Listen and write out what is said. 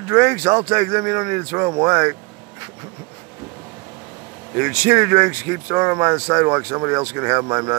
Drinks, I'll take them. You don't need to throw them away. If it's shitty drinks, keep throwing them on the sidewalk. Somebody else can have them. I'm not.